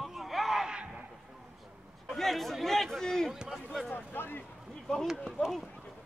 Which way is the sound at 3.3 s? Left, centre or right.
Centre.